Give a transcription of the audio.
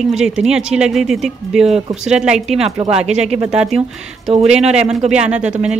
मुझे इतनी अच्छी लग रही थी, इतनी खूबसूरत लाइट थी, मैं आप लोगों को आगे जाके बताती हूँ। तो उरेन और एमन को भी आना था तो मैंने